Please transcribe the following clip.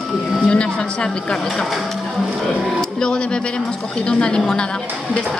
Y una salsa rica, rica. Luego de beber hemos cogido una limonada de estas.